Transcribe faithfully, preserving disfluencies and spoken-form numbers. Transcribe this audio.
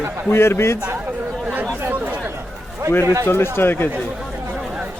পুঁইয়ের বীজ, পুঁইয়ের বীজ চল্লিশ টাকা কেজি।